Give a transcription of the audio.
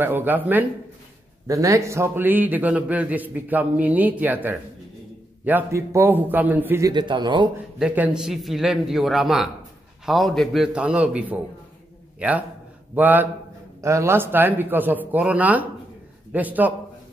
By our government. The next, hopefully, they're going to build this become mini theater. Yeah, people who come and visit the tunnel, they can see film diorama, how they build tunnel before. Yeah, but last time because of Corona, they stopped.